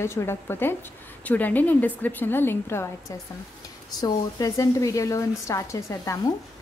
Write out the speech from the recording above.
చూడకపోతే చూడండి, నేను డిస్క్రిప్షన్లో లింక్ ప్రొవైడ్ చేస్తాను. సో ప్రెసెంట్ వీడియోలో స్టార్ట్ చేసేద్దాము.